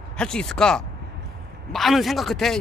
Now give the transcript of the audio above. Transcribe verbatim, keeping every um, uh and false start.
할 수 있을까? 많은 생각 끝에.